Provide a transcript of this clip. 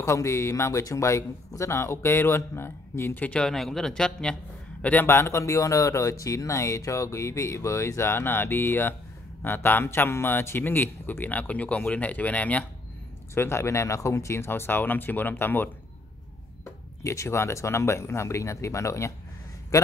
Không thì mang về trưng bày cũng rất là ok luôn. Đấy, nhìn chơi chơi này cũng rất là chất nhé. Để em bán con Pioneer R9 này cho quý vị với giá là đi 890.000. Quý vị nào có nhu cầu mua liên hệ cho bên em nhé. Số điện thoại bên em là 0966 594 581. Địa chỉ hàng tại số 57 Nguyễn Hoàng Bình Đình, Nam Từ Liêm, Hà Nội nhé.